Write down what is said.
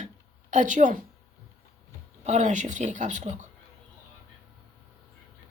Açıyorum. Pardon, shift değil, caps lock.